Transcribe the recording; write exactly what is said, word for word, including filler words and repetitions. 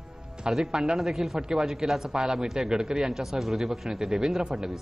हार्दिक पांड्यानं देखील फटकेबाजी केल्याचं पाहायला मिळतंय. गडकरी यांच्यासह विरोधी पक्षनेते देवेंद्र फडणवीस.